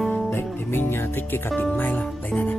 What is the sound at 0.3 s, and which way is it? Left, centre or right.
Music, left.